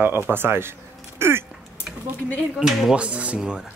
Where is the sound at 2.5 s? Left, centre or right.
Centre.